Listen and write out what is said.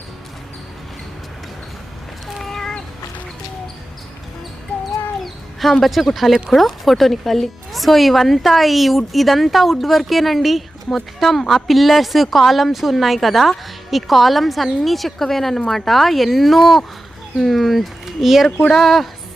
हाँ, बच्चे को उठा ले, खड़ो, ఫోటో నికాలి. సో ఇదంతా వుడ్ వర్కేనండి మొత్తం. ఆ పిల్లర్స్, కాలమ్స్ ఉన్నాయి కదా, ఈ కాలమ్స్ అన్నీ చెక్కవేనమాట. ఎన్నో ఇయర్ కూడా.